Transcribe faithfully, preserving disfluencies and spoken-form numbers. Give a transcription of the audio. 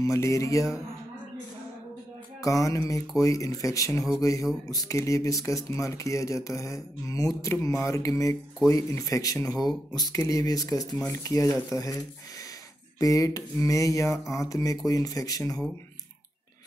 Malaria, कान में कोई infection हो गई हो उसके लिए भी इसका इस्तेमाल किया जाता है। मूत्र मार्ग में कोई इन्फेक्शन हो उसके लिए भी इसका इस्तेमाल किया जाता है। पेट में या आंत में कोई इन्फेक्शन हो।